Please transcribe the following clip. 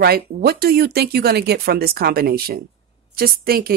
Right? What do you think you're going to get from this combination? Just think.